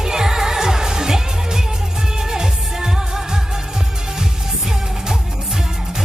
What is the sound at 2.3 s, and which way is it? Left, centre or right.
Music, centre.